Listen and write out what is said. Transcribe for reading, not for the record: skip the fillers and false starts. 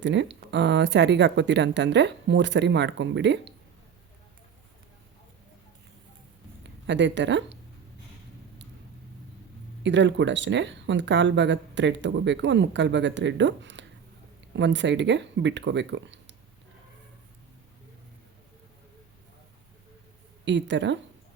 ಸ್ಯಾರಿಗೆ ಹಾಕೋತೀರ ಅಂತಂದರೆ 3 ಸರಿ ಮಾಡ್ಕೊಂಬಿಡಿ. ಅದೇ ಥರ ಇದರಲ್ಲಿ ಕೂಡ ಅಷ್ಟೇ ಒಂದು ಕಾಲು ಭಾಗ ಥ್ರೆಡ್ ತೊಗೋಬೇಕು, ಒಂದು ಮುಕ್ಕಾಲು ಭಾಗ ಥ್ರೆಡ್ಡು ಒಂದು ಸೈಡ್ಗೆ ಬಿಟ್ಕೋಬೇಕು. ಈ ಥರ.